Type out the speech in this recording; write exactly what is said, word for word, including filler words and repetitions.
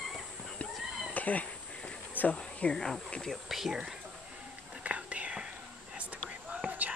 Okay, so here, I'll give you a peer. Look out there. That's the Great Wall of China.